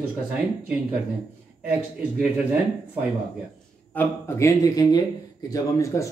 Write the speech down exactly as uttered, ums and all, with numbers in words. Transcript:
तो उसका sign change कर दें, x is greater than five आ गया। अब अगेन देखेंगे कि जब हमने इसका।